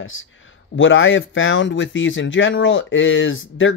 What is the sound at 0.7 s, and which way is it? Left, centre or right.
Speech, left.